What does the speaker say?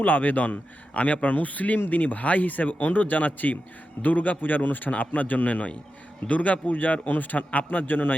আবেদন, আমি আপনার মুসলিম দিনী ভাই হিসেবে অনুরোধ জানাচ্ছি, দুর্গা পূজার অনুষ্ঠান আপনার জন্য নয়, দুর্গা পূজার অনুষ্ঠান আপনার জন্য নয়।